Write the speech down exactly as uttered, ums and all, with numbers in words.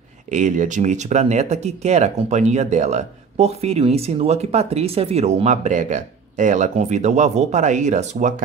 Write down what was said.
Ele admite para a neta que quer a companhia dela. Porfírio insinua que Patrícia virou uma brega. Ela convida o avô para ir à sua casa.